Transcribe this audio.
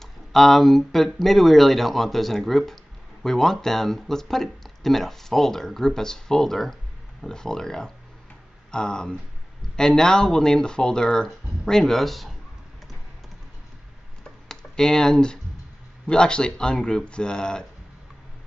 But maybe we really don't want those in a group. We want them, let's put them in a folder, group as folder. Where'd the folder go? And now we'll name the folder rainbows. And we'll actually ungroup the